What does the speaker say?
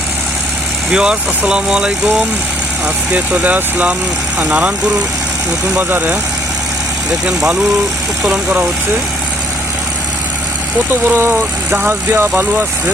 Viewers, আসসালামু আলাইকুম। আজকে চলে আসলাম নারায়ণপুর নতুন বাজারে। দেখেন বালু উত্তোলন করা হচ্ছে, কত বড় জাহাজ দিয়া বালু আসছে।